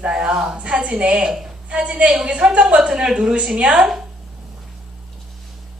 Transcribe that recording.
있어요. 사진에 여기 설정 버튼을 누르시면.